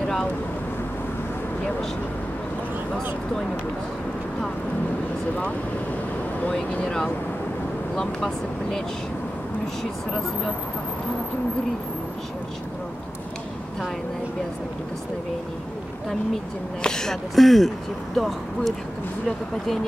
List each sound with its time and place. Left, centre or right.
0.0 s vehicle: centre
6.7 s speech: left
7.9 s speech: centre
16.8 s speech: centre